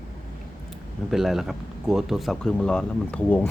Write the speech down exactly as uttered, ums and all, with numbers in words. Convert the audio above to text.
ไม่เป็นไรแล้วครับ กลัวโทรศัพท์เครื่องมันร้อนแล้วมันพะวง